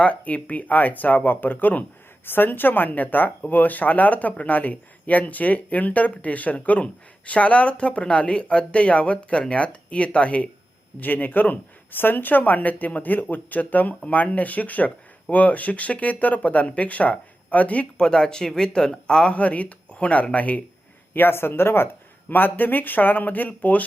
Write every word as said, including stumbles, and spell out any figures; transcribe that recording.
A P आयचा वापर करून संच मान्यता व शालार्थ प्रणाली यांचे इंटरप्रिटेशन करून शालार्थ प्रणाली अद्ययावत करण्यात येत आहे, जेणेकरून संच मान्यतेमधील उच्चतम मान्य शिक्षक व शिक्षकेतर पदांपेक्षा अधिक पदाचे वेतन आहरित होणार नाही. या संदर्भात माध्यमिक शाळांमधील पोस्ट.